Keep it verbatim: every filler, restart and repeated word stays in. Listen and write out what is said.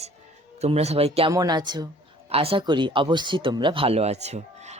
তোমরা সবাই কেমন আছো? আশা করি অবশ্যই তোমরা ভালো আছো।